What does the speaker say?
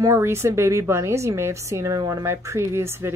More recent baby bunnies. You may have seen them in one of my previous videos.